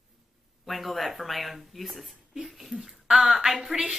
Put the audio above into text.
Wangle that for my own uses. I'm pretty